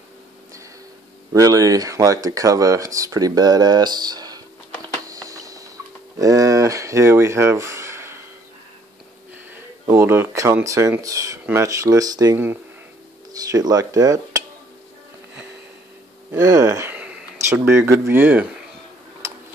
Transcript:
Really like the cover, it's pretty badass. Yeah, here we have all the content, match listing, shit like that. Yeah, should be a good view.